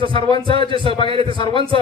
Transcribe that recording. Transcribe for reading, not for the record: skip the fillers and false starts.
सर्वांचं जे सहभागी आले ते सर्वांचं.